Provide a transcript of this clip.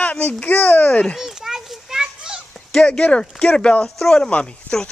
Got me good. Get her, Bella. Throw it at mommy. Throw.